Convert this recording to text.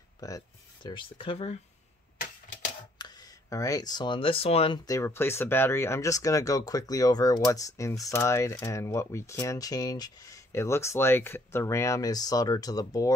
But there's the cover. Alright, so on this one, they replaced the battery. I'm just going to go quickly over what's inside and what we can change. It looks like the RAM is soldered to the board.